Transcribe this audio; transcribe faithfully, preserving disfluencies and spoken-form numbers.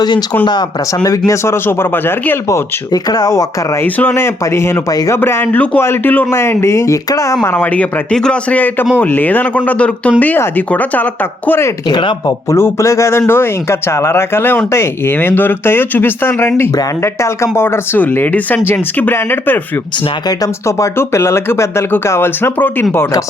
ఆలోచించకుండా ప్రసన్న విఘ్నేశ్వర సూపర్ బజార్ కి వెళ్ళిపోవచ్చు. ఇక్కడ ఒక్క రైస్ లోనే పదిహేను పైగా బ్రాండ్లు, క్వాలిటీలు ఉన్నాయండి. ఇక్కడ మనం అడిగే ప్రతి గ్రోసరీ ఐటమ్ లేదనకుండా దొరుకుతుంది. అది కూడా చాలా తక్కువ రేట్. ఇక్కడ పప్పులు ఉప్పులే కాదండి, ఇంకా చాలా రకాలే ఉంటాయి. ఏమేం దొరుకుతాయో చూపిస్తాను రండి. Branded talcum powders, ladies and gents కి branded perfume, snack items తో పాటు పిల్లలకు పెద్దలకు కావాల్సిన ప్రోటీన్ పౌడర్.